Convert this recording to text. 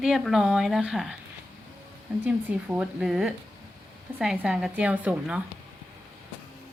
เรียบร้อยแล้วค่ะ น้ำจิ้มซีฟู้ดหรือ ภาษาอีสานกับเจียวสุ่มเนาะ